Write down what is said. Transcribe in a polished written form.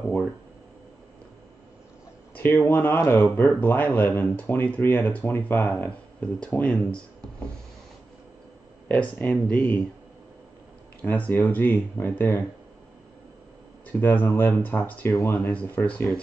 Wart. Tier 1 auto, Bert Blyleven, 23 out of 25 for the Twins. SMD. And that's the OG right there. 2011 Topps Tier 1. There's the first year.